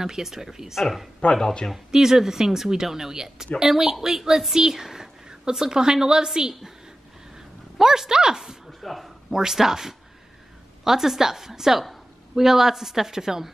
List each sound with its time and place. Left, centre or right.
0.0 s a woman's voice: centre
1.3 s speech: centre
1.9 s a woman's voice: centre
7.7 s a woman's voice: centre
8.8 s speech: centre
9.3 s a woman's voice: centre